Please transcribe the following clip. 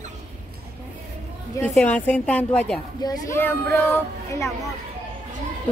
Y se van sentando allá. Yo siembro el amor.